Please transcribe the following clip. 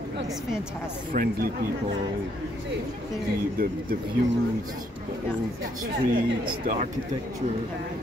It's fantastic. Friendly people, the views, the old streets, the architecture.